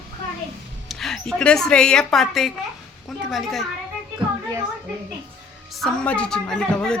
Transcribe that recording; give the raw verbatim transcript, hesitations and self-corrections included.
इकडे श्रेया पाहते. कोणती मालिका आहे? संभाजीची मालिका बघत.